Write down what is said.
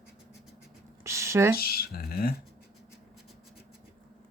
3. 3.